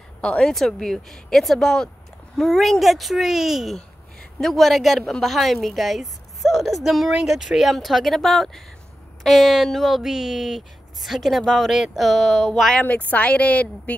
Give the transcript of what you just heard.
Interview. It's about moringa tree. Look what I got behind me, guys. So that's the moringa tree I'm talking about, and we'll be talking about it. Why I'm excited.